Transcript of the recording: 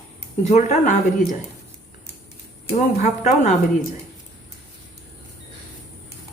ঝোলটা না বেরিয়ে যায় এবং ভাপটাও না বেরিয়ে যায়।